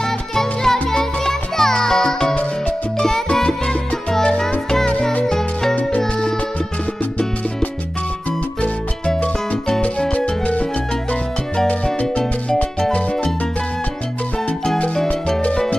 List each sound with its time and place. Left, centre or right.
0.0 s music: centre
5.2 s music: centre
9.8 s music: left